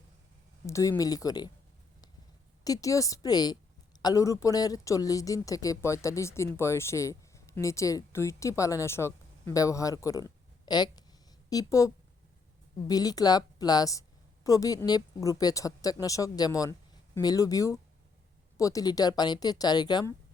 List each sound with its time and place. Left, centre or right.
0.7 s a woman's voice: centre
2.6 s a woman's voice: centre
12.9 s a woman's voice: centre